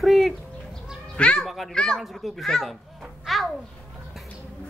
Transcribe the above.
Krik. Jadi dimakan di rumah kan segitu bisa, Tan. Au.